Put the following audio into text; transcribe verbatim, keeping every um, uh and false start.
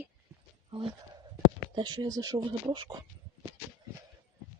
Але те, що я зайшов в заброшку.